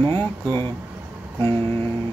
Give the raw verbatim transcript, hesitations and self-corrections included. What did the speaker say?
Qu'on, qu'on